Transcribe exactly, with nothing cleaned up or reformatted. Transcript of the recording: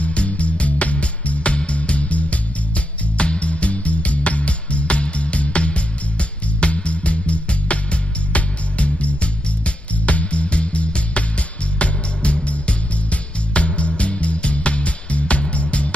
(no speech)